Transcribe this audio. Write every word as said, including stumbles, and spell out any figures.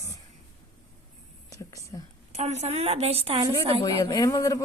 Çok güzel. Tam tamına beş tane sayfa Şurayı da boyayalım. Elmaları.